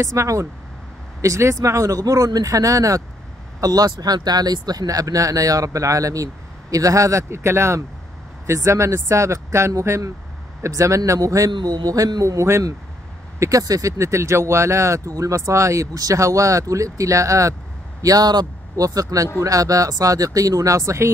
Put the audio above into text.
معهم، اجلس معهم، اغمرهم من حنانك. الله سبحانه وتعالى يصلح لنا أبنائنا يا رب العالمين. إذا هذا الكلام في الزمن السابق كان مهم، بزمننا مهم ومهم ومهم. بكفي فتنة الجوالات والمصايب والشهوات والابتلاءات. يا رب وفقنا نكون آباء صادقين وناصحين.